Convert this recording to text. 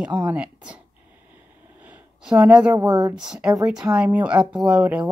On it. So in other words, every time you upload a